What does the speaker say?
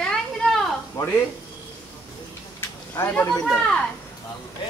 Hero. Body? এই body builder.